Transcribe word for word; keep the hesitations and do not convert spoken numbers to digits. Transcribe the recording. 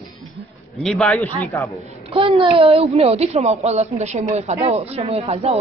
Не боюсь никого. თქვენ ეუბნეოდით, რომ ამ ყველას უნდა შემოეხადა შემოეხაზა.